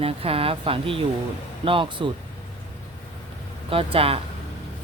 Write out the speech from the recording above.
นะคะ ฝั่งที่อยู่นอกสุด ก็จะ